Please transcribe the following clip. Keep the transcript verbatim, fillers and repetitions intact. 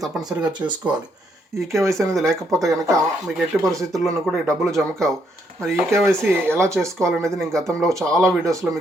తప్పనిసరిగా చేసుకోవాలి. ఈకేవైసీ అనేది లేకపోతే కనుక మీకు ఎట్టి పరిస్థితుల్లోనూ కూడా ఈ డబ్బులు జమ కావు. మరి ఈకేవైసీ ఎలా చేసుకోవాలనేది నేను గతంలో చాలా వీడియోస్లో మీకు.